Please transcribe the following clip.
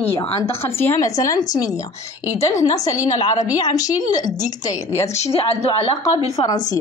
غندخل فيها مثلا 8. إذا هنا سالينا العربية، غنمشي لل dictée، هذاك الشيء اللي عنده علاقة بالفرنسيه.